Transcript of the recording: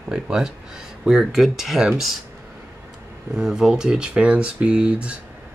Wait, what? We are good temps. Voltage, fan speeds.